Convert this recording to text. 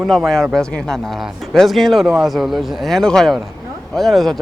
ခုနောက်ပိုင်းကတော့ busking ခဏနားထားတယ်။ Busking လို့တော့ဆိုလို့ရှိရင်အရမ်းဒုက္ခရောက်တာ။ဘာကြောင့်လဲဆိုတော့။